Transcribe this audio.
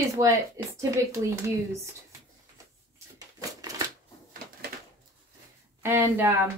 Is what is typically used. And